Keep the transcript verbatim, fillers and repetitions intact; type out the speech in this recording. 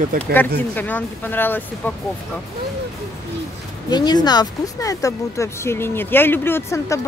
Картинка, Миланке понравилась упаковка. Я не знаю, вкусно это будет вообще или нет. Я люблю вот Санта.